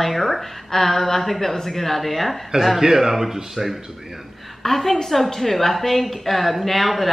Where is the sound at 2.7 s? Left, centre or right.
Centre.